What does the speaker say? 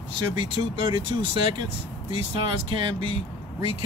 Should be 232 seconds. These tires can be recased.